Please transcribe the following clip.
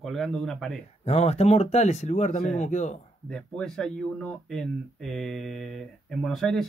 Colgando de una pared. No, está mortal ese lugar también como quedó. Después hay uno en Buenos Aires.